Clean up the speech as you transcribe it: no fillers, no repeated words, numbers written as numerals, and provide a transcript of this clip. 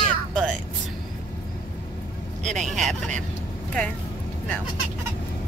But it ain't happening. Okay? No.